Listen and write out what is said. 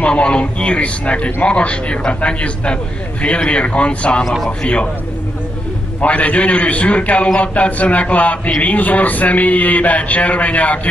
Malom Irisnek, egy magasvérbe tenyésztett félvér kancának a fia. Majd egy gyönyörű szürke lovat tetszenek látni Windsor személyébe, Cservenyák.